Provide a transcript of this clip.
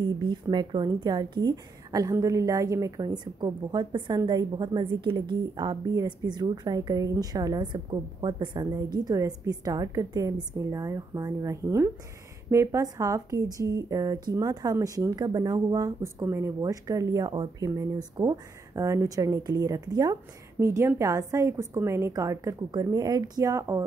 Beef macaroni तैयार की। अल्हम्दुलिल्लाह ये मैक्रोनी सबको बहुत पसंद आई, बहुत मज़े की लगी। आप भी ये रेसिपी ज़रूर ट्राई करें, इंशाअल्लाह सबको बहुत पसंद आएगी। तो रेसिपी स्टार्ट करते हैं। बिस्मिल्लाहिर्रहमानिर्रहीम। मेरे पास हाफ़ kg कीमा था मशीन का बना हुआ, उसको मैंने वॉश कर लिया और फिर मैंने उसको नुचड़ने के लिए रख दिया। मीडियम प्याज था एक, उसको मैंने काट कर कुकर में ऐड किया और।